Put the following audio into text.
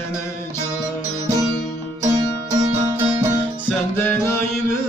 Canım. Senden ayrı.